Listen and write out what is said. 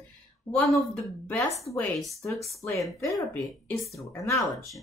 One of the best ways to explain therapy is through analogy.